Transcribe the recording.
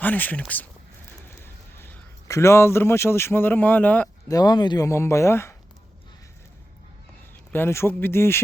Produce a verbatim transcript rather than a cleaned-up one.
Hanimiş benim kızım? Kilo aldırma çalışmalarım hala devam ediyor Mamba'ya. Yani çok bir değişim.